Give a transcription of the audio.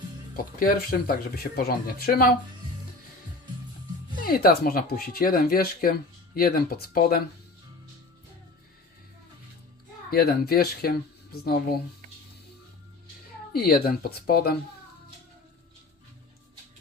Pod pierwszym, tak żeby się porządnie trzymał. I teraz można puścić jeden wierzchiem, jeden pod spodem, jeden wierzchiem znowu i jeden pod spodem.